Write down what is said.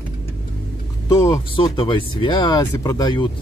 Кто в сотовой связи продают.